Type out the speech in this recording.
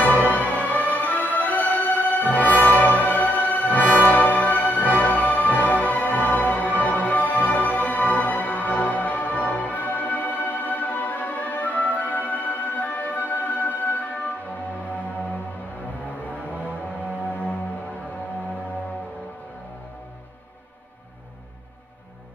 (no speech)